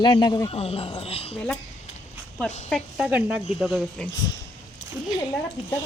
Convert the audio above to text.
ಎಲ್ಲ ಹಣ್ಣಾಗವೆ. ಇವೆಲ್ಲ ಪರ್ಫೆಕ್ಟಾಗಿ ಹಣ್ಣಾಗಿ ಬಿದ್ದೋಗವೆ ಫ್ರೆಂಡ್ಸ್. ಇನ್ನು ಎಲ್ಲಾರ ಬಿದ್ದಾಗ.